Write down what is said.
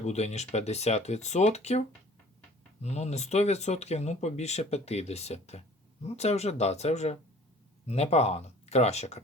Буде, ніж 50%. Ну, не 100%, ну побільше 50%. Ну, це вже, да, це вже непогано. Краща.